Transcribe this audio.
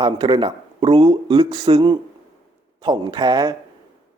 ความตระหนักรู้ลึกซึ้ง ถ่องแท้